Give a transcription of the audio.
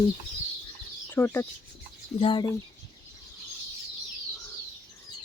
छोटं झाड आहे.